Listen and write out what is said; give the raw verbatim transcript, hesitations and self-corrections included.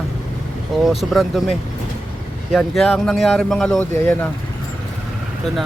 O, sobrang dumi. Yan, kaya ang nangyari mga lodi, ayan na. Ito na.